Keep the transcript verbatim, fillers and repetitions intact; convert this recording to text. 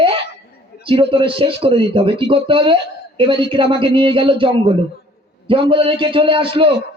চিরতরে শেষ করে দিতে হবে। কি করতে হবে? এবার ইকরামাকে নিয়ে গেল জঙ্গলে, জঙ্গলে রেখে চলে আসলো।